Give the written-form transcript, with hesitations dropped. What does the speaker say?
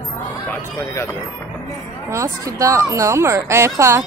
Quatro escorregador. Nossa, que dá... Não, amor. É quatro.